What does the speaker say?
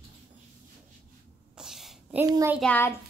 This is my dad.